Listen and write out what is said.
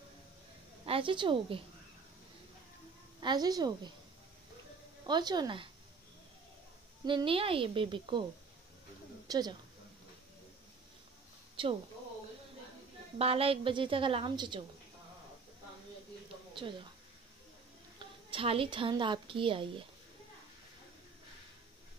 ऐसे सोओगे, ऐसे सोओगे और सोना है? नींद नहीं आई है बेबी को? सो जाओ, सो। 12-1 बजे तक आराम से सो, सो जाओ। छाली ठंड आपकी आई है।